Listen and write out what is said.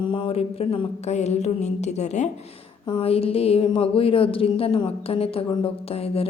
ಅಮ್ಮ ಅವರಿಬ್ಬರು, ನಮ್ಮ ಅಕ್ಕ ಎಲ್ಲರೂ ನಿಂತಿದ್ದಾರೆ. ಇಲ್ಲಿ ಮಗು ಇರೋದ್ರಿಂದ ನಮ್ಮ ಅಕ್ಕನೇ ತಗೊಂಡೋಗ್ತಾ ಇದ್ದಾರೆ.